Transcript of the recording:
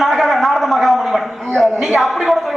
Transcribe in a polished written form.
நாரத மகாமுனிவன். நீங்க அப்படி கூட.